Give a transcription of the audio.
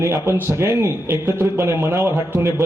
आणि आपण सगळ्यांनी एकत्रितपणे मनावर हात ठेवून.